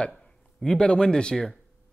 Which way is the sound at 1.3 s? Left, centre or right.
Centre.